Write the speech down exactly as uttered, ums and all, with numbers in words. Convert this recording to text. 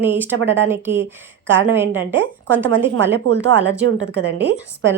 ఇష్టపడడానికి కారణం ఏంటంటే కొంతమందికి మల్లెపూలతో అలర్జీ ఉంటుంది కదండి, స్మెల్.